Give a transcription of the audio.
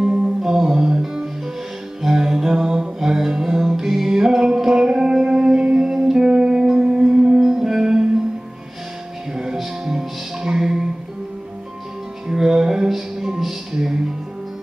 More. I know I will be a better man if you ask me to stay, if you ask me to stay.